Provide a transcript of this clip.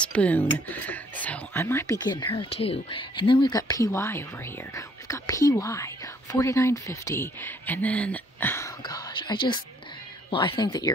Spoon. So I might be getting her too. And then we've got PY over here. We've got PY, $49.50. And then, oh gosh, I think that you're